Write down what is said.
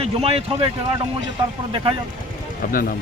জমায়েত হবে কাটামো, তারপরে দেখা যাবে। আপনার নাম?